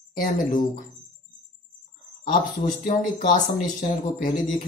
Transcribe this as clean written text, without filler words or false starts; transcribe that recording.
यमलोक। आप सोचते होंगे काश हमने इस चैनल को पहले देख।